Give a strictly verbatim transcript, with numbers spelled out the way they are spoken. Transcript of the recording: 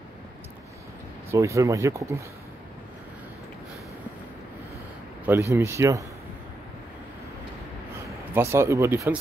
So, ich will mal hier gucken, weil ich nämlich hier Wasser über die Fenster